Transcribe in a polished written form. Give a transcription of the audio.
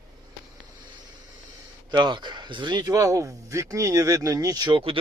Так, зверніть увагу, в вікні не видно нічого, куди.